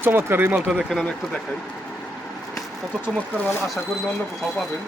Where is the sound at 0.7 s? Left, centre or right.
Centre.